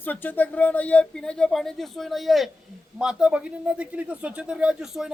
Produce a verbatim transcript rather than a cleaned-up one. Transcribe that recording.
स्वच्छतागृह नाही आहे, पिण्याच्या पाण्याची सोय नाही आहे, माता भगिनींना देखील इथं स्वच्छतागृहाची सोय.